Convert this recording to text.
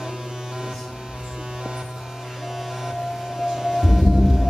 (no speech)